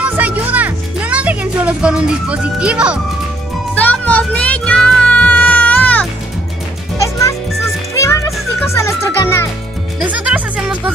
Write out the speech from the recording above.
Ayuda! No nos dejen solos con un dispositivo. ¡Somos niños! Es más, suscriban a sus hijos a nuestro canal. Nosotros hacemos cosas.